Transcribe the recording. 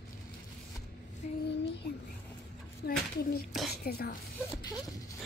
What do you mean? Like we need to cut this off.